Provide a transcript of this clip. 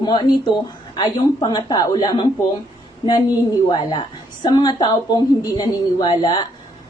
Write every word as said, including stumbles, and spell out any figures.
Gumawa nito ay yung pangatao lamang pong naniniwala. Sa mga tao pong hindi naniniwala,